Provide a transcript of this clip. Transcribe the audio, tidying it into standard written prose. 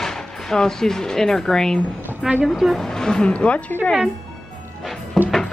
Oh, she's in her grain. Can I give it to her? Mm-hmm. Watch your grain.